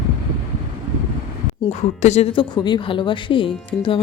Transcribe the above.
ঘুরতে যেতে তো খুবই ভালোবাসি, কিন্তু।